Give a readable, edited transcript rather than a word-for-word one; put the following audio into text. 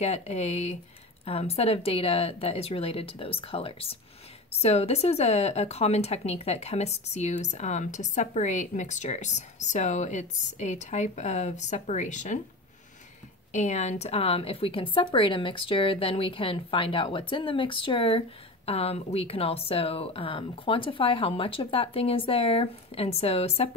Get a set of data that is related to those colors. So this is a common technique that chemists use to separate mixtures. So it's a type of separation. And if we can separate a mixture, then we can find out what's in the mixture. We can also quantify how much of that thing is there. And so